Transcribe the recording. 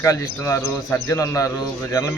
Gynaecologist ఉన్నారు, surgeon ఉన్నారు, general.